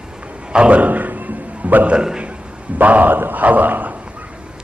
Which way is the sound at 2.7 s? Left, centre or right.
Right.